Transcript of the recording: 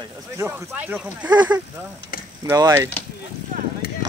С трехом. Да. Давай.